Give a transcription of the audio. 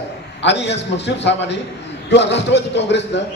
आणि एस मुश्रीफ साहेबांनी किंवा राष्ट्रवादी काँग्रेसनं.